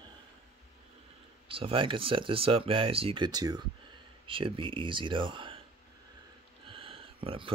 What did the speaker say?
So if I could set this up, guys, you could too. Should be easy though. I'm gonna put